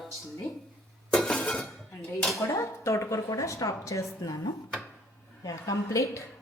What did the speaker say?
వచ్చింది. అండ్ ఇది కూడా తోటకూర కూడా స్టాప్ చేస్తున్నాను. Yeah, complete.